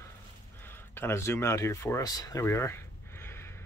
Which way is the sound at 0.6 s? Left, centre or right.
Centre.